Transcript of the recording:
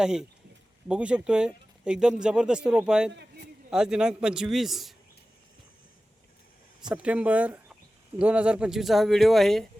आहे. बघू शकतोय, एकदम जबरदस्त रोप आहेत. आज दिनांक 25 सप्टेंबर 2025चा हा व्हिडिओ आहे.